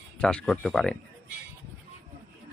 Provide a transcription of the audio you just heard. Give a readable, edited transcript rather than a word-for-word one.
চাষ করতে পারেন।